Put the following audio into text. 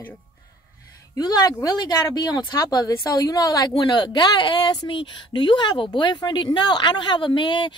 You like really gotta be on top of it. So, you know, like when a guy asks me, do you have a boyfriend? No, I don't have a man.